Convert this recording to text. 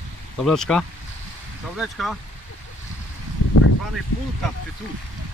Zawleczka? Zawleczka. Tak zwany pultap czy coś.